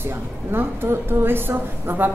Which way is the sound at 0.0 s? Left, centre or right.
Right.